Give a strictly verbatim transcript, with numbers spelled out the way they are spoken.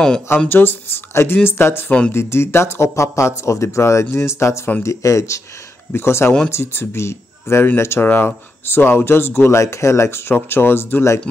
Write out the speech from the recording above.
Now I'm just, I didn't start from the, the that upper part of the brow. I didn't start from the edge because I want it to be very natural. So I'll just go like hair like structures, do like.